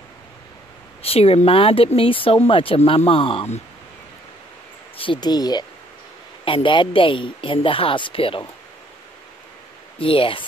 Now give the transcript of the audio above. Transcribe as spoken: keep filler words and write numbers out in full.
She reminded me so much of my mom. She did. And that day in the hospital. Yes.